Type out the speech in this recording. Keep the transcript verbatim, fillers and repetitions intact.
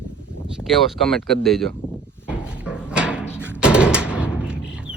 કેવો કમેન્ટ કરી દેજો.